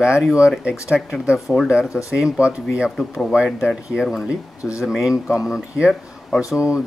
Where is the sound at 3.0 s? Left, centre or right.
Centre.